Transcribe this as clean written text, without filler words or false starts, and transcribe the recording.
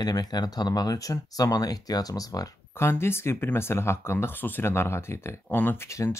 Elementlərini tanımaq üçün zamana ehtiyacımız var. Kandinski bir məsələ haqqında xüsusilə narahat idi. Onun fikrincə,